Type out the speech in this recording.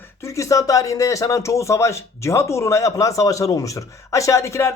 Türk İslam tarihinde yaşanan çoğu savaş cihat uğruna yapılan savaşlar olmuştur. Aşağıdakilerden